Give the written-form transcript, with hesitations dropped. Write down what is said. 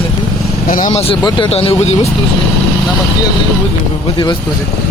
અને આમાં છે બટેટા ને એવું બધી વસ્તુ છે, આમાં તેલ ને એવું બધી બધી વસ્તુ છે.